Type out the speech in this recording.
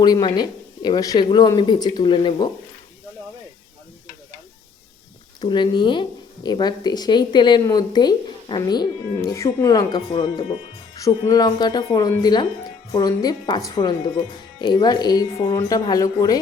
পরিমাণে। এবার সেগুলো আমি ভেজে তুলে নেব। তুলে নিয়ে এবার সেই তেলের মধ্যেই আমি শুকনো লঙ্কা ফোড়ন দেবো। শুকনো লঙ্কাটা ফোড়ন দিলাম, ফোড়ন দিয়ে পাঁচ ফোড়ন দেবো। এবার এই ফোড়নটা ভালো করে।